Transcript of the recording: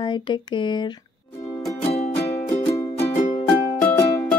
Take care.